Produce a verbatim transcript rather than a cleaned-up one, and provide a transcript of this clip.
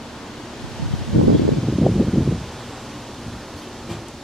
(no speech)